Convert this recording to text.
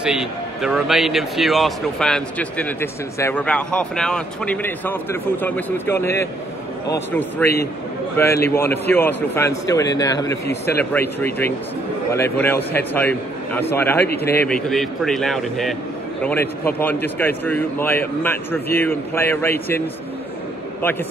See the remaining few Arsenal fans just in the distance there. We're about half an hour, 20 minutes after the full-time whistle has gone here. Arsenal 3, Burnley 1. A few Arsenal fans still in there having a few celebratory drinks while everyone else heads home outside. I hope you can hear me because it is pretty loud in here. But I wanted to pop on, just go through my match review and player ratings. Like I